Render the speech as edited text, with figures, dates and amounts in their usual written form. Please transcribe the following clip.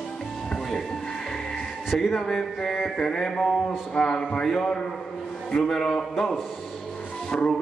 Muy bien. Seguidamente tenemos al mayor número 2, Rubén.